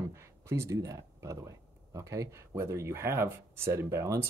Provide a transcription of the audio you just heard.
Please do that, by the way, okay? Whether you have said imbalance.